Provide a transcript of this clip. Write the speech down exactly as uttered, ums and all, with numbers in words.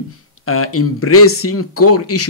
uh, embracing core issues.